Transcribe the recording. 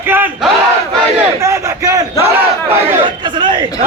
दाखल, झालाच पाहिजे. कसं नाही?